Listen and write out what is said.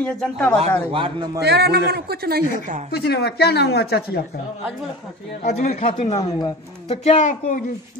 ये जनता बता रही है। Ward number 13 number में कुछ नहीं होता। कुछ नहीं हुआ। क्या नाम हुआ चाची आपका? अजमल खातून। अजमल खातून नाम हुआ। तो क्या आपको?